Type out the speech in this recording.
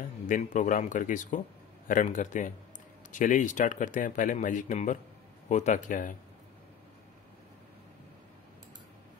Then programme करके इसको run करते हैं। चलिए स्टार्ट करते हैं। पहले मैजिक नंबर होता क्या है।